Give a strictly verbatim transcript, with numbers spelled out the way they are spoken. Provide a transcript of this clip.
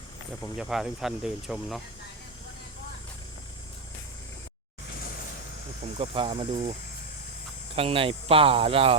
เดี๋ยวผมจะพาทุกท่านเดินชมเนาะ ผมก็พามาดู ข้างในป่าเรา